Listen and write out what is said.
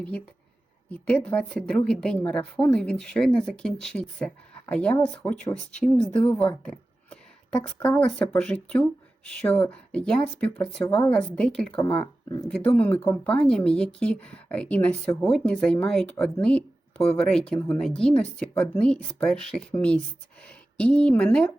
Привіт! Йде 22-й день марафону, і він щойно закінчиться, а я вас хочу ось чим здивувати. Так склалося по життю, що я співпрацювала з декількома відомими компаніями, які і на сьогодні займають одні по рейтингу надійності одні із перших місць. І мене